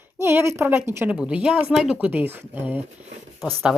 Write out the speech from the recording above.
Ні, я відправляти нічого не буду. Я знайду, куди їх поставити.